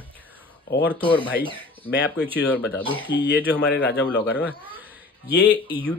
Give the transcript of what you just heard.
और तो और भाई मैं आपको एक चीज़ और बता दूं कि ये जो हमारे राजा व्लॉगर है ना, ये।